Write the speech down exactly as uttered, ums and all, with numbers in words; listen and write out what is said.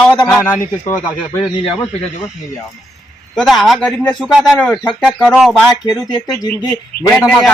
આવો તમારે. ના ના, નહીં કેસ કરવો ચાલશે ભાઈ, નહીં લેવા, બસ પૈસા છે, બસ નહીં લેવા. તો તો આવા ગરીબને શું કાતા ને ઠક ઠક કરો બા, ખેડૂત એક તો જિંદગી ભાઈ, તમારા.